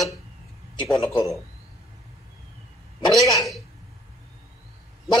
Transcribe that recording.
Diponegoro. Merdeka!